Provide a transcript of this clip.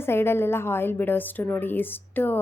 ಸೈಡಲ್ಲೆಲ್ಲ oil ಬಿಡೋಷ್ಟು ನೋಡಿ ಎಷ್ಟು.